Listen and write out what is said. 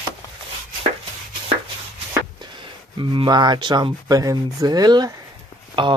Maczam pędzel.